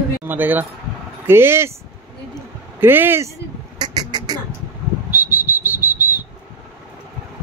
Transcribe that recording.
మా దగ్గర Chris, Chris.